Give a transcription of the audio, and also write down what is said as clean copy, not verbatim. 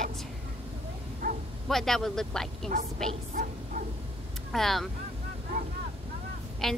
What that would look like in space. And